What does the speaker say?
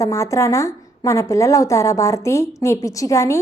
మాత్రాన మన పిల్లలవుతారా భారతి? నీ పిచ్చిగాని.